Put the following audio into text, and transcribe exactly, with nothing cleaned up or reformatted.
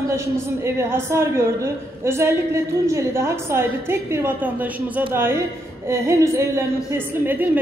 Vatandaşımızın evi hasar gördü. Özellikle Tunceli'de hak sahibi tek bir vatandaşımıza dahi e, henüz evlerinin teslim edilmediği.